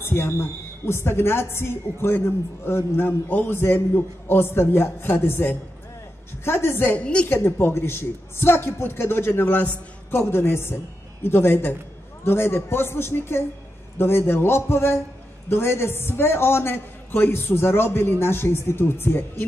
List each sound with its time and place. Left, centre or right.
0.0 s a woman's voice: left
7.0 s a woman's voice: centre
7.2 s a woman's voice: left